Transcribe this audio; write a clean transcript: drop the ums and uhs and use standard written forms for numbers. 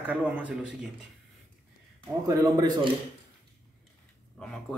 Sacarlo vamos a hacer lo siguiente. Vamos a coger el hombre solo. Vamos a coger.